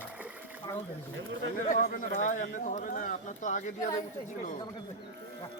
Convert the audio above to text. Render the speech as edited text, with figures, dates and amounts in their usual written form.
এমনি তো হবে না ভাই, এমনি তো হবে না, আপনার তো আগে দিয়ে দেওয়া উচিত ছিল।